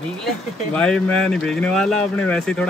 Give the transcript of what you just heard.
भाई मैं नहीं भीगने वाला, अपने वैसे ही थोड़ा।